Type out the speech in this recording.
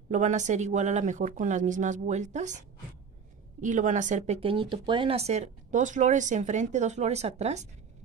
Lo van a hacer igual a lo mejor con las mismas vueltas y lo van a hacer pequeñito. Pueden hacer dos flores enfrente, dos flores atrás.